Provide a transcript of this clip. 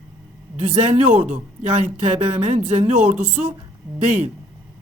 Düzenli ordu, yani TBMM'nin düzenli ordusu değil.